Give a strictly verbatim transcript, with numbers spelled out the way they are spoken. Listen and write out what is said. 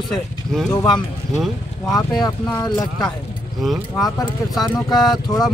से दोबा में वहाँ पे अपना लगता है। वहाँ पर किसानों का थोड़ा।